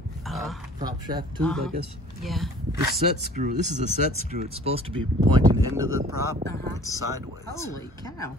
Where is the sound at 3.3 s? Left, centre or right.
Centre.